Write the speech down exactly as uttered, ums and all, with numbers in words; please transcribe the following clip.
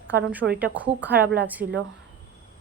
কারণ শরীরটা খুব খারাপ লাগছিল।